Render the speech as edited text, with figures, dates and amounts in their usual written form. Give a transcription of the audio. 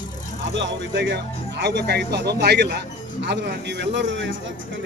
ಅದು ಅವ್ರ ಇದ್ದಾಗೆ ಆಗ್ಬೇಕಾಗಿತ್ತು, ಅದೊಂದು ಆಗಿಲ್ಲ. ಆದ್ರೆ ನೀವೆಲ್ಲರೂ ಏನದ.